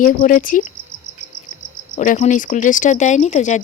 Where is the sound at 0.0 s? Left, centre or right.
Left.